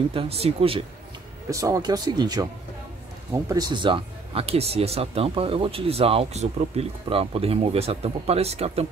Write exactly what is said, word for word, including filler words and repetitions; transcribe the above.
cinco G. Pessoal, aqui é o seguinte, ó. Vamos precisar aquecer essa tampa. Eu vou utilizar álcool isopropílico para poder remover essa tampa. Parece que a tampa